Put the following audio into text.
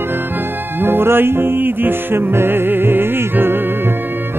נאָר אַ ייִדישע מיידל.